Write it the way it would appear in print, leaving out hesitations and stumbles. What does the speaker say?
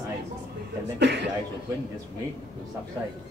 Eyes. Tell them keep the eyes open, just wait, it will subside.